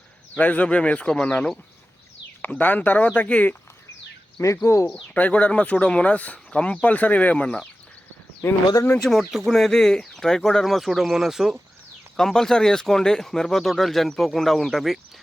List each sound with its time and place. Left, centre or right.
0.3 s speech: left
2.5 s speech: left
4.6 s speech: left
5.1 s speech: left
9.0 s speech: centre
12.1 s speech: centre